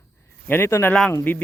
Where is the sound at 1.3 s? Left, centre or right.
Left.